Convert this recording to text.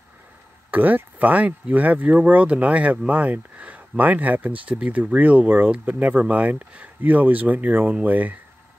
Good, fine. You have your world and I have mine. Mine happens to be the real world, but never mind. You always went your own way.